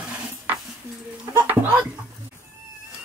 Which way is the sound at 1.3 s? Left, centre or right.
Right.